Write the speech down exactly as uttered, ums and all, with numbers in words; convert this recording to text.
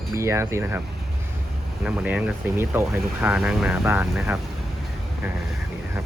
เบียร์สินะครับ น้ำหมดแดงกับสีมีโต๊ะให้ลูกค้านั่งหน้าบ้านนะครับ อ่านี่นะครับ